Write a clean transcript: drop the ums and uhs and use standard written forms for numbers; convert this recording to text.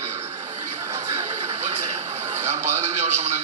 ഞാൻ 15 വർഷം മുന്നേ.